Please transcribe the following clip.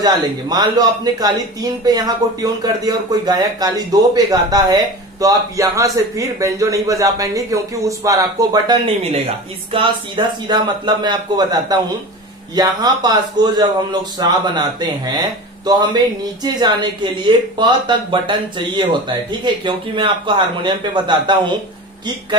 बजा लेंगे। मान लो आपने काली 3 पे यहाँ को ट्यून कर दिया और कोई गायक काली 2 पे गाता है तो आप यहाँ से फिर बेंजो नहीं बजा पाएंगे क्योंकि उस पार आपको बटन नहीं मिलेगा। इसका सीधा सीधा मतलब मैं आपको बताता हूं। यहाँ पास को जब हम लोग सा बनाते हैं तो हमें नीचे जाने के लिए प तक बटन चाहिए होता है, ठीक है, क्योंकि मैं आपको हारमोनियम पे बताता हूं कि।